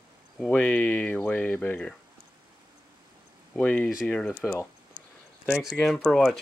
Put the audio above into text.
Way, way bigger. Way easier to fill. Thanks again for watching.